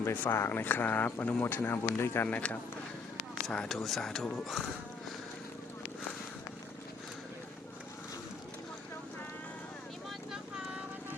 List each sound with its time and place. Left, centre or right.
0.0 s speech: left
2.2 s speech: left
3.4 s speech: centre